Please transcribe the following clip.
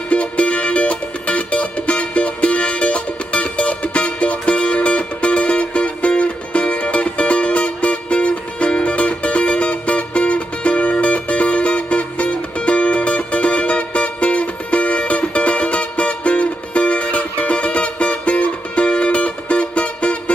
(no speech)